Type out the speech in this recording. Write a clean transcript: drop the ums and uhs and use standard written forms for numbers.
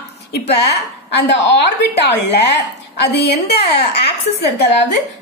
இப்ப அந்த ஆர்பிட்டால்ல அது எந்த ஆக்சிஸ்ல இருக்கு, அதாவது